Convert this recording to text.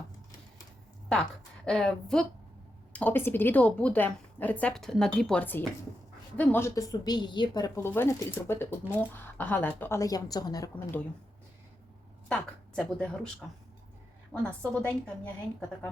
Так, в описі під відео буде рецепт на дві порції. Ви можете собі її переполовинити і зробити одну галету, але я вам цього не рекомендую. Так, це буде грушка. Вона солоденька, м'ягенька така.